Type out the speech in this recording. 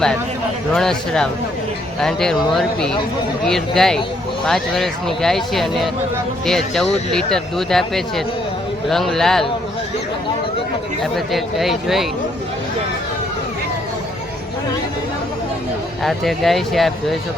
લુણસરા, કાંધેર, મોરબી. ગીર ગાય 5 વર્ષની ગાય છે અને તે 14 લીટર દૂધ આપે છે. રંગ લાલ. આપણે તે ગાય જોઈ. આ તે ગાય છે, આપ જોઈ શકો.